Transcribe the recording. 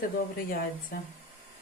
Добре яйця.